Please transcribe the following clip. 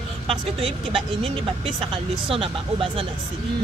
Parce que toyebi ke baaînés nde bapesaka leçon na baoyo baza na se.